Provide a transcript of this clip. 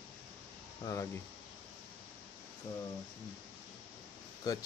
Mana lagi? Ke sini. Ke.